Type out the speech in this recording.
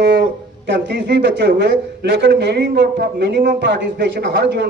35 भी बच्चे हुए, लेकिन मिनिमम पार्टिसिपेशन हर जोन।